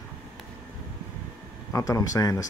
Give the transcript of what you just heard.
Not that I'm saying that's